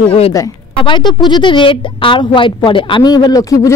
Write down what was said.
করে দেয়। সবাই তো পুজোতে রেড আর হোয়াইট পরে, আমি এবার লক্ষ্মী পুজো।